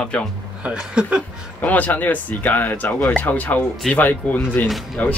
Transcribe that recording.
粒鐘。係。咁我趁呢個時間走過去抽抽指揮官先，有。